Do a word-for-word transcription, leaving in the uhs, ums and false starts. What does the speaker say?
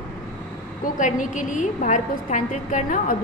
को करने के लिए भार को स्थानांतरित करना और।